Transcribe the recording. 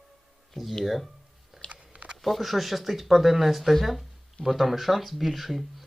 Є. Поки що щастить, падає на СТГ, бо там і шанс більший.